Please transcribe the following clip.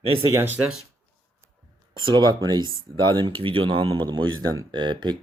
Neyse gençler. Kusura bakma reis. Daha deminki videonu anlamadım. O yüzden pek